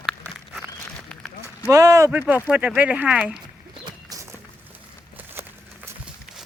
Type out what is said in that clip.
Whoa, people put a very high.